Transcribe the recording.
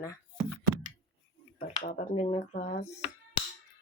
นะ เปิดรอแป๊บนึงนะครับ